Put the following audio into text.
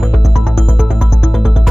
(no speech)